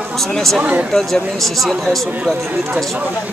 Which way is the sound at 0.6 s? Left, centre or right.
Right.